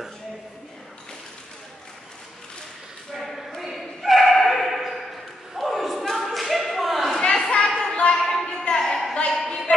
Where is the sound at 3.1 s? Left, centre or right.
Centre.